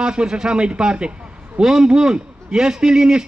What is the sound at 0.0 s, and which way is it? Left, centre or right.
A man's voice, right.